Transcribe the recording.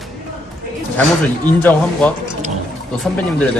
잘못을 인정함과 또 선배님들에.